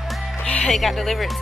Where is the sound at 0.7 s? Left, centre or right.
Centre.